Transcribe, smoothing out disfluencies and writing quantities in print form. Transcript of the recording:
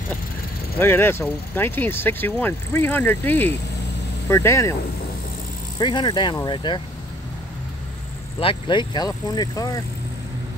Look at this, a 1961 300D for Daniel. 300 Daniel right there. Black plate, California car.